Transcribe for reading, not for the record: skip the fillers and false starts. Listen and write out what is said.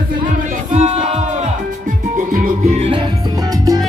Enséñame tu azúcar ahora. ¿Dónde lo tienes?